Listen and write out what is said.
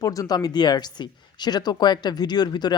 পর্যন্ত আমি দিয়ে আসছি, সেটা তো কয়েকটা ভিডিওর ভিতরে।